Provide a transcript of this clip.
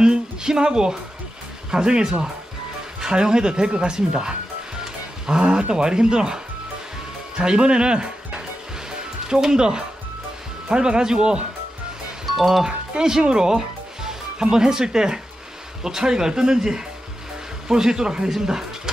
힘하고 가정에서 사용해도 될 것 같습니다. 아, 또 와 이리 힘들어. 자, 이번에는 조금 더 밟아가지고 댄싱으로 한번 했을 때 또 차이가 어떻는지 볼 수 있도록 하겠습니다.